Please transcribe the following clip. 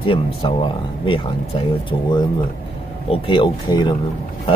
即係唔受啊咩限制去做啊咁啊，OK OK 啦咁。